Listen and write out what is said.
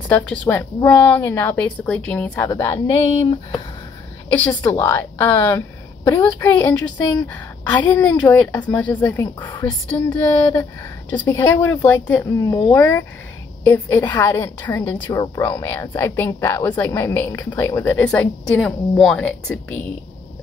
Stuff just went wrong, and now basically genies have a bad name. It's just a lot. But it was pretty interesting. I didn't enjoy it as much as I think Kristen did, just because I would have liked it more if it hadn't turned into a romance. I think that was like my main complaint with it, is I didn't want it to be